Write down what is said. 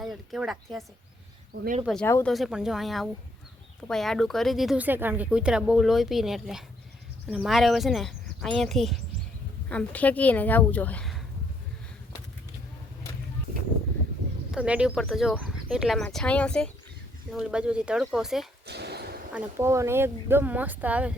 કેવડાક થયા છે. મેળ ઉપર જવું તો છે, પણ જો અહીંયા આવું પપ્પાએ આડું કરી દીધું છે, કારણ કે કૂતરા બહુ લોહી પીને એટલે. અને મારે હવે છે ને અહીંયાથી આમ ઠેકીને જવું જોઈએ. તો મેડી ઉપર તો જો એટલામાં છાંયો છે અને ઓલી બાજુ હજી તડકો છે અને પવન એકદમ મસ્ત આવે છે.